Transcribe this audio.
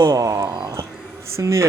승리의.